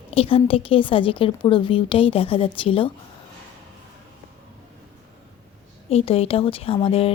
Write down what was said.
এখান থেকে সাজেকের পুরো ভিউটাই দেখা যাচ্ছিল। এই তো এটা হচ্ছে আমাদের।